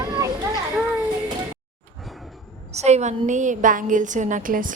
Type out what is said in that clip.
So ఇవన్నీ bangles, necklace.